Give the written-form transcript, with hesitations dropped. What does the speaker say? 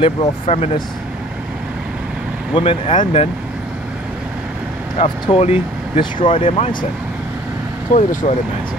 Liberal feminist women and men have totally destroyed their mindset. Totally destroyed their mindset.